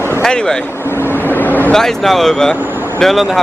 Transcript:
Anyway, that is now over. No longer have